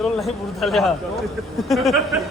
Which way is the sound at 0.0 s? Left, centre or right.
Centre.